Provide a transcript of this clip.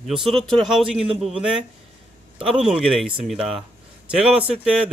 요 스로틀 하우징 있는 부분에 따로 놀게 되어 있습니다. 제가 봤을 때.